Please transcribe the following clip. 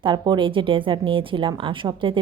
তারপর এই যে ডেজার্ট নিয়েছিলাম। আর সবচাইতে